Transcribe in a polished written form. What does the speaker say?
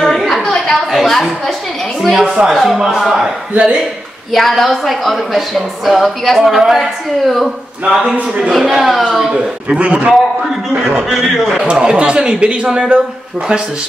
I feel like that was the last question anyway. See me outside. See me outside. Is that it? Yeah, that was like all the questions. So if you guys want a part two. No, I think we should redo it. Hold on. If there's any biddies on there though, request this.